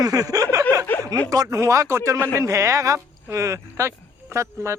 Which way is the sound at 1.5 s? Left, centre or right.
Right.